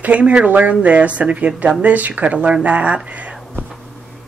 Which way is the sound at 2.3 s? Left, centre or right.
Centre.